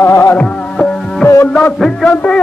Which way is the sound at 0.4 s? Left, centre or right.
Left.